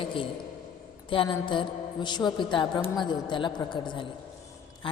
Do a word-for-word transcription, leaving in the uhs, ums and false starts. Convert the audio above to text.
केली. त्यानंतर विश्वपिता ब्रह्मदेव त्याला प्रकट झाले.